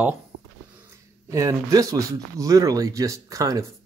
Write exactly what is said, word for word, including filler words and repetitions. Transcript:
And this was literally just kind of